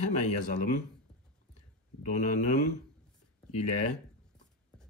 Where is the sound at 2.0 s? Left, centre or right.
Left.